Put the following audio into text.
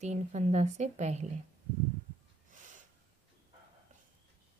3 फंदा से पहले।